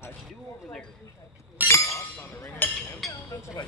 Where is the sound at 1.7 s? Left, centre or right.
Left.